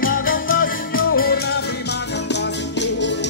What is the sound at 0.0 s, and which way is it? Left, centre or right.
Music, left.